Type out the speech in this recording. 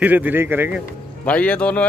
धीरे धीरे ही करेंगे। भाई ये दोनों।